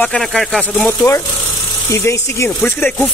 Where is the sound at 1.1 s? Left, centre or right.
Left.